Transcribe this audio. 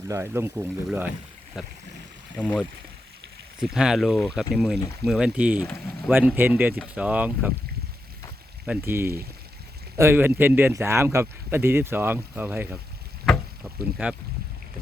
ร้อยลงกุ้งเรียบร้อยครับ ทั้งหมด 15 โลครับในมือนี้มือวันที่วันเพ็ญเดือน 12 ครับ วันที่ เอ้ยวันเพ็ญเดือน 3 ครับ วันที่ 12ขออภัยครับ ขอบคุณครับ